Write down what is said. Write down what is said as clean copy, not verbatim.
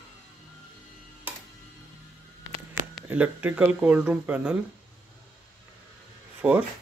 Electrical cold room panel for